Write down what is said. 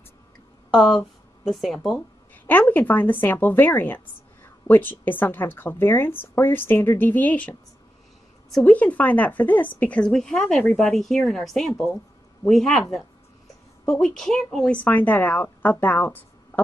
of the sample, and we can find the sample variance, which is sometimes called variance or your standard deviations. So we can find that for this because we have everybody here in our sample. We have them. But we can't always find that out about a